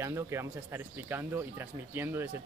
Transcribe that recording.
Que vamos a estar explicando y transmitiendo desde el